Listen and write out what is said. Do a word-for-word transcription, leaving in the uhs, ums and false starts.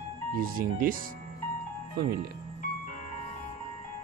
using this formula.